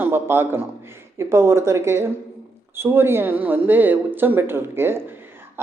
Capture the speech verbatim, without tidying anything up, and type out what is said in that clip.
நம்ம பார்க்கணும். இப்போ ஒருத்தருக்கு சூரியன் வந்து உச்சம் பெற்றிருக்கு.